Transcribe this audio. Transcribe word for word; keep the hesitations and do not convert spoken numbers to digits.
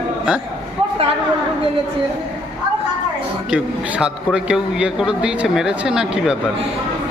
হ্যাঁ, কেউ সাত করে কেউ ইয়ে করে দিয়েছে, মেরেছে না কি ব্যাপার?